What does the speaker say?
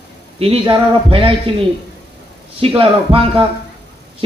Tini jara rok phainai chini sikla rok phangkha.